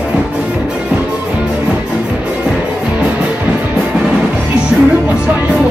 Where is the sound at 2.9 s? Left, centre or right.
Centre.